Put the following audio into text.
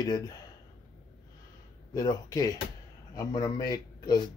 That okay, I'm going to make a